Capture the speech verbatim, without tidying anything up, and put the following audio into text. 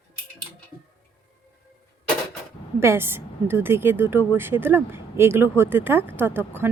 ব্যাস, দুদিকে দুটো বসিয়ে দিলাম। এগুলো হতে থাক ততক্ষণ।